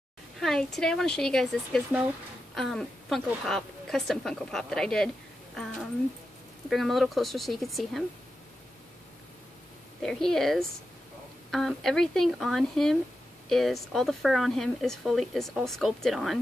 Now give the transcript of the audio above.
Hi, today I want to show you guys this Gizmo Funko Pop, custom Funko Pop that I did. Bring him a little closer so you can see him. There he is. Everything on him is, all the fur on him is all sculpted on.